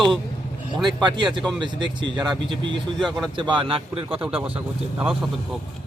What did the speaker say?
অনেক পার্টি আছে কম বেশি দেখছি যারা বিজেপি সুবিধা করাচ্ছে বা নাগপুরের কথা উঠা বসা করছে, তারাও সতর্ক হোক।